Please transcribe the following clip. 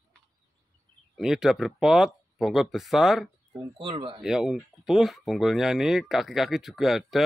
Ini udah berpot, bonggol besar. Bungkul, Pak. Ya, utuh bonggolnya ini, kaki-kaki juga ada.